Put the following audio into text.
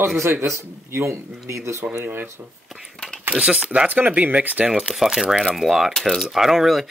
I was gonna say this. You don't need this one anyway, so. It's just, that's gonna be mixed in with the fucking random lot, because I don't really...